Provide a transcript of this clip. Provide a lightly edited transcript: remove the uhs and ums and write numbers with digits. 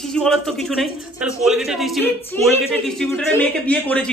ছি বলার তো কিছু নেই। তাহলে কোলগেটের ডিস্ট্রিবিউটরের মেয়েকে বিয়ে করেছি।